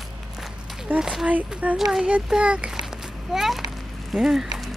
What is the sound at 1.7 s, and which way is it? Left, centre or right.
Speech, centre.